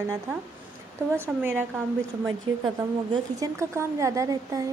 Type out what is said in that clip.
था। तो बस अब मेरा काम भी समझिए ख़त्म हो गया। किचन का काम ज़्यादा रहता है।